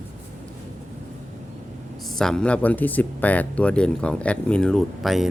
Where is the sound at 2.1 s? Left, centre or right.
Centre.